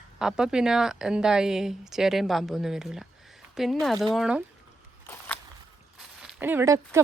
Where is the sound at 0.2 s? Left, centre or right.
Centre.